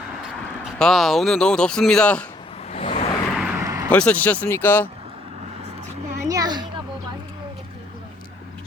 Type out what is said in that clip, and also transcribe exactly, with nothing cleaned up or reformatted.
아, 오늘 너무 덥습니다. 벌써 지쳤습니까? 아니야. 뭐 맛있는 거 들고.